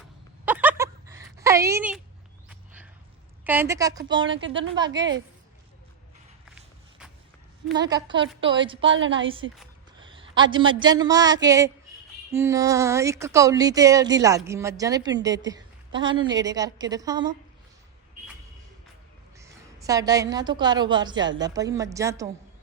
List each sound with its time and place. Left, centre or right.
0.4 s a sound: centre
3.4 s speech: centre
7.8 s speech: centre
8.8 s a woman's voice: right
10.0 s a sound: centre
10.5 s speech: centre
19.4 s speech: centre